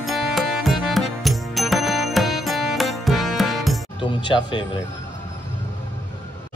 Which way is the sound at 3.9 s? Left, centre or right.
Centre.